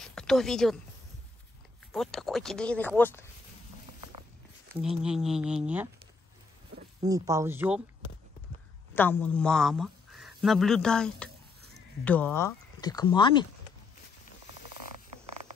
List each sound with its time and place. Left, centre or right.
0.0 s speech: centre
1.9 s speech: centre
4.7 s speech: centre
7.0 s speech: centre
8.9 s speech: centre